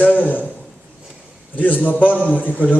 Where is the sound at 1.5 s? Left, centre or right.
Left.